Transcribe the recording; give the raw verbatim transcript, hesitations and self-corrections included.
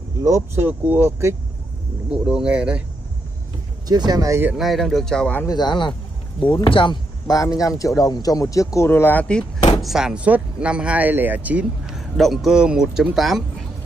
Lốp sơ cua, kích, bộ đồ nghề đây. Chiếc xe này hiện nay đang được chào bán với giá là bốn trăm ba mươi lăm triệu đồng cho một chiếc Corolla Altis sản xuất năm hai không chín, động cơ một chấm tám.